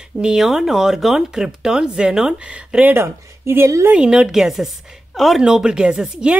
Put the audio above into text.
Neon, argon, krypton, xenon, radon, இது எல்லாம் inert gases or noble gases. ஏன்?